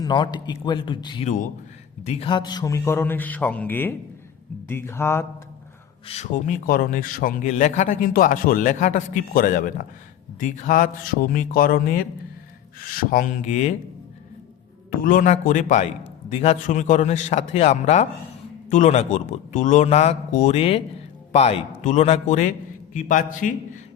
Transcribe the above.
Not equal to 0 দ্বিঘাত সমীকরণের সঙ্গে, লেখাটা কিন্তু আসল, লেখাটা স্কিপ করা যাবে না, দ্বিঘাত সমীকরণের সঙ্গে তুলনা করে পাই। দ্বিঘাত সমীকরণের সাথে আমরা তুলনা করব, তুলনা করে পাই। তুলনা করে কি পাচ্ছি?